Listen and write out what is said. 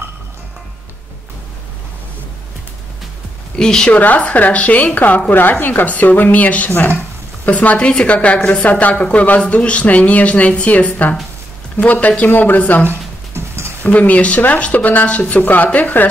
Еще раз хорошенько, аккуратненько все вымешиваем. Посмотрите, какая красота, какое воздушное, нежное тесто. Вот таким образом вымешиваем, чтобы наши цукаты хорошо.